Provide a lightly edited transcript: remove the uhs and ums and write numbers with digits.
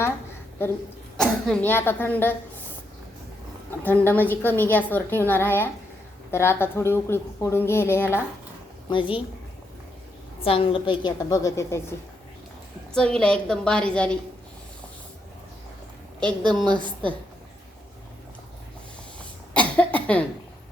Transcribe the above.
तर मी आता थंड थंड म्हणजे कमी गॅसवर ठेवणार आहे. तर आता थोडी उकळी फोडून घ्यायला ह्याला, म्हणजे चांगलंपैकी आता बघत आहे त्याची चवीला एकदम भारी झाली, एकदम मस्त.